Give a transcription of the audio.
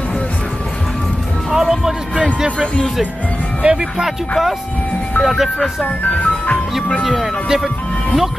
All over just playing different music. Every part you pass, is a different song. You put your hand a different. No.